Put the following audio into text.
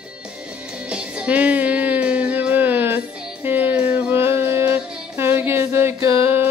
I get that go.